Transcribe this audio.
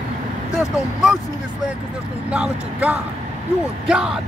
There's no mercy in this land because there's no knowledge of God. You are God.